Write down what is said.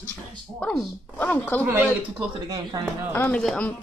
What I'm colorful. Come on, man, get too close to the game. Turn it off. I don't nigga. I'm.